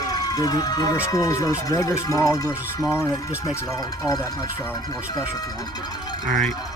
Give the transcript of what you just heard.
Bigger schools versus bigger, smaller versus smaller, and it just makes it all that much more special for them. All right.